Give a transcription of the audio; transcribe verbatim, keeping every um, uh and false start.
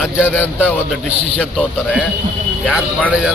ರಾಜ್ಯಾದ್ಯಂತ ಒಂದು ಡಿಸಿಷನ್ ತಗೋತಾರೆ. ಯಾಕೆ ಮಾಡಿದಾರೆ?